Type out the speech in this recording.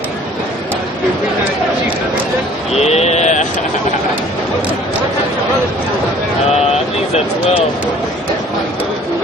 Yeah. I think it's at 12.